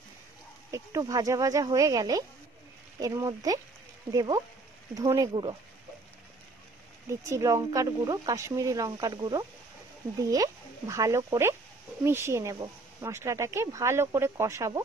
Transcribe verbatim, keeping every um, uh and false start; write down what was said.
একটু ভাজা ভাজা হয়ে গেলে এর মধ্যে দেব ধনে গুঁড়ো, দিচ্ছি লঙ্কার গুঁড়ো, কাশ্মীরি লঙ্কার গুঁড়ো দিয়ে ভালো করে মিশিয়ে নেব। মশলাটাকে ভালো করে কষাবো।